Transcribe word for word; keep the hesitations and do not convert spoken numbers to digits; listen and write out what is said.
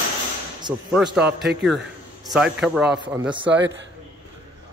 So first off, take your side cover off on this side.